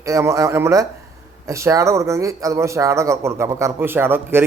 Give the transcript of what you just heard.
നമ്മുടെ ഷാഡോ കൊടുക്കണമെങ്കിൽ അതുപോലെ ഷാഡോ കൊടുക്കുക. അപ്പോൾ കറുപ്പ് ഷാഡോ കയറി.